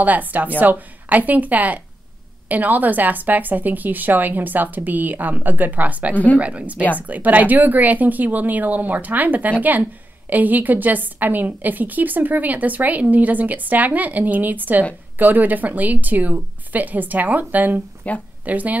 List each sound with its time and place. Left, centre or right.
0.0 s a woman's voice: right
18.1 s speech: left
18.4 s speech: right